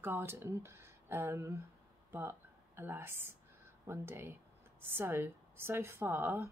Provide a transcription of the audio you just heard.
Garden, but alas, one day. So far.